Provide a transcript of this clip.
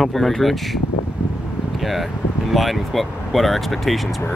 Very much, yeah, in line with what our expectations were.